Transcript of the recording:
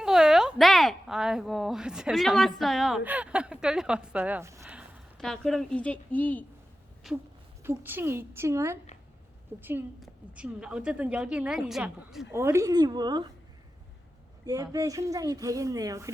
거예요? 네, 아이고, 세상에. 끌려왔어요. 끌려왔어요. 자, 그럼 이제 이 복층 2층은 복층 2층인가? 어쨌든 여기는 이제 복층, 복층. 어린이부 예배 현장이 되겠네요.